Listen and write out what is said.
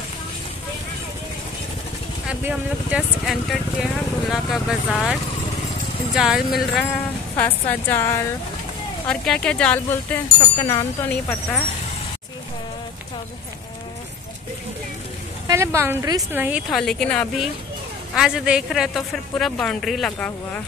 अभी हम लोग जस्ट एंटर किए हैं गुमला का बाज़ार। जाल मिल रहा है, फांसा जाल और क्या क्या जाल बोलते हैं, सबका नाम तो नहीं पता है। सब है। पहले बाउंड्रीज नहीं था, लेकिन अभी आज देख रहे तो फिर पूरा बाउंड्री लगा हुआ।